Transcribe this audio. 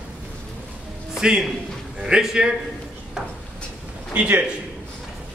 Syn Rysiek i dzieci.